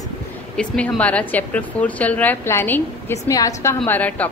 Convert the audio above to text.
इसमें हमारा चैप्टर 4 चल रहा है प्लानिंग, जिसमें आज का हमारा टॉपिक।